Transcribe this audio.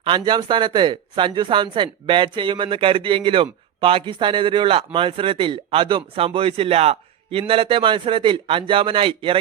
അഞ്ചാം സ്ഥാനത്ത് സഞ്ജു സാംസൺ ബാറ്റ് ചെയ്യുമെന്ന് കരുതിയെങ്കിലും പാകിസ്ഥാനെതിരെയുള്ള മത്സരത്തിൽ അതും സംഭവിച്ചില്ല. ഇന്നലത്തെ മത്സരത്തിൽ അഞ്ചാമനായി.